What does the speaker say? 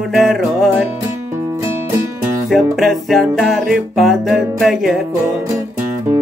Un error. Siempre se anda rifando el pellejo.